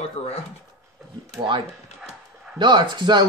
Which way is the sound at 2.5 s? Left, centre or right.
Right.